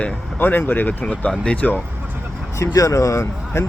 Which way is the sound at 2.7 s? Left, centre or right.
Left.